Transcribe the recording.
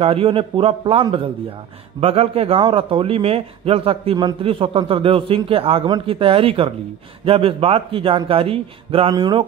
अधिकारियों ने पूरा प्लान बदल दिया। बगल के गांव रतौली में जल शक्ति मंत्री स्वतंत्र देव सिंह के आगमन की तैयारी कर ली। जब इस बात की जानकारी ग्रामीणों।